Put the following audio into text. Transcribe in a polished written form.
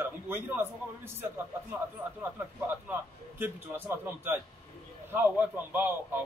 Wengine wanasema kwamba mimi sisi hatuna capital, wanasema hatuna mtaji. Hao watu ambao.